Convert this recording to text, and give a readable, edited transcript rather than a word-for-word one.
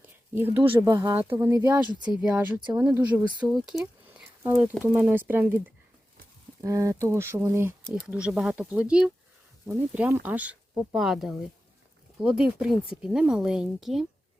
Їх дуже багато, вони в'яжуться і в'яжуться, вони дуже високі. Але тут у мене ось прям від того, що їх дуже багато плодів, вони прям аж попадали. Плоди, в принципі, не маленькі.